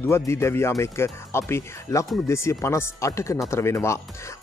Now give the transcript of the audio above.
දුවද්දී දැවී යාම එක්ක අපි ලකුණු 258ක නතර වෙනවා.